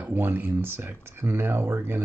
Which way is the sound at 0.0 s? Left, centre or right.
Right.